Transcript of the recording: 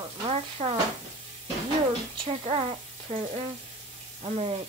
Make sure you check out